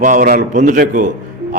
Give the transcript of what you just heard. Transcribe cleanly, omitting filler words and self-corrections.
కృపావరాలు పొందుటకు.